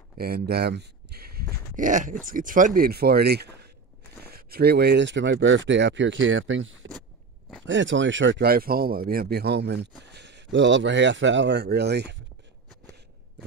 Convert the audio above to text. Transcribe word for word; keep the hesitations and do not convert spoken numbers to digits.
And, um, yeah, it's, it's fun being forty. It's a great way to spend my birthday up here camping. And it's only a short drive home. I'll be, I'll be home in a little over a half hour, really.